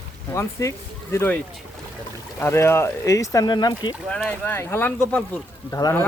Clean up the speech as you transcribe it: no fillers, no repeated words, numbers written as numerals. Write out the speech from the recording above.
1608। আর এই স্থানের নাম কি? ঢালান গোপালপুর। ঢালান।